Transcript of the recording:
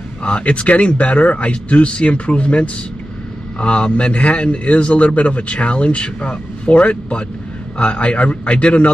It's getting better. I do see improvements. Manhattan is a little bit of a challenge for it, but I did another.